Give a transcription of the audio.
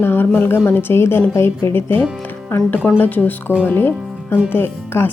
నార్మల్గా మన చెయ్యి దానిపై పెడితే అంటకుండా చూసుకోవాలి, అంతే.